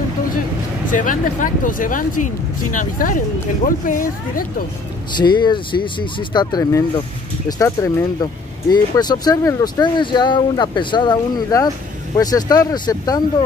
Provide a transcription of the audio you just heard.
Entonces se van de facto, se van sin avisar, el golpe es directo. Sí, sí, sí, sí, está tremendo, está tremendo. Y pues observen ustedes, ya una pesada unidad pues está receptando.